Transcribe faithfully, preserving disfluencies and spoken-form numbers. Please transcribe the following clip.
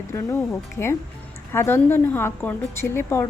ಇದ್ರೂ ಓಕೆ. ಅದೊಂದನ್ನು ಹಾಕ್ಕೊಂಡು chilli powder.